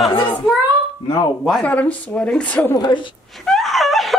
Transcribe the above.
Is it a squirrel? No, what? God, I'm sweating so much.